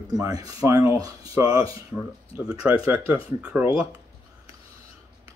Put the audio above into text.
My final sauce of the trifecta from Carolla.